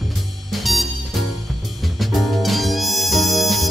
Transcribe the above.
(no speech)